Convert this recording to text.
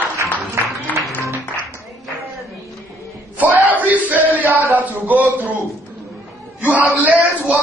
For every failure that you go through, you have learned what.